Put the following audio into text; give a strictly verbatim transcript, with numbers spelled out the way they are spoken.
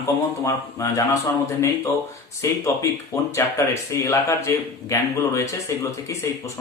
Common, তোমার জানাশোনার মধ্যে নেই, তো সেই টপিক কোন চ্যাপ্টারের সেই এলাকার যে জ্ঞানগুলো রয়েছে সেগুলো থেকেই সেই প্রশ্ন।